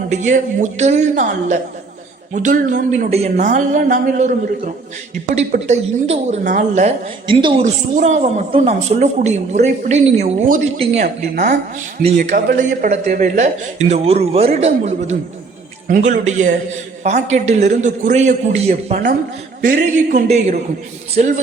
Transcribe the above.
முதல் நாள்ல, முதல் நோன்பினுடைய நாள்ல நாம் எல்லோரும் இருக்கிறோம். இப்படிப்பட்ட இந்த ஒரு நாள்ல இந்த ஒரு சூறாவை மட்டும் நாம் சொல்லக்கூடிய முறைப்படி நீங்க ஓதிட்டீங்க அப்படின்னா நீங்க கவலையே பட தேவையில்லை. இந்த ஒரு வருடம் முழுவதும் உங்களுடைய பாக்கெட்டிலிருந்து குறையக்கூடிய பணம் பெருகி கொண்டே இருக்கும். செல்வ.